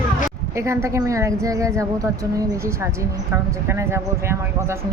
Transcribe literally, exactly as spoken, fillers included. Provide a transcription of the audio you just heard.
এখান থেকে আমি আর এক জায়গায় যাবো, তার জন্য আমি বেশি সাজিনি, কারণ যেখানে যাবো সে আমাকে কথা শুনি।